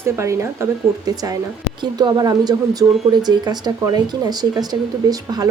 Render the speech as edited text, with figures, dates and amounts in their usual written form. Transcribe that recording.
পারি না, তবে করতে চায় না। কিন্তু আবার আমি যখন জোর করে যেই কাজটা করাই কিনা, সেই কাজটা কিন্তু বেশ ভালো।